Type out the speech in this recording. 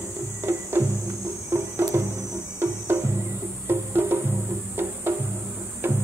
(no speech)